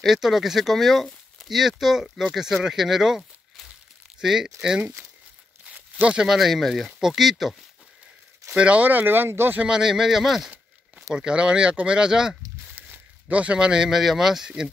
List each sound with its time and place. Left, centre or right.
0.0 s speech: centre
5.9 s speech: centre
6.2 s speech: centre
8.5 s speech: right
9.6 s speech: centre
12.7 s a sound: right
13.4 s speech: centre